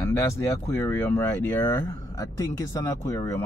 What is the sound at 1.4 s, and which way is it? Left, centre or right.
Speech, centre.